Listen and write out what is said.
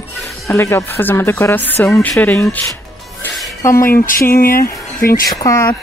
É legal pra fazer uma decoração diferente. A mantinha, 24.